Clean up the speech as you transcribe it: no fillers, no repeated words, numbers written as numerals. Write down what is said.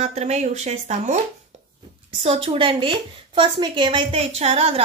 మాత్రమే యూజ్ చేస్తాము. సో చూడండి, ఫస్ట్ మీకు ఏవైతే ఇచ్చారో అది.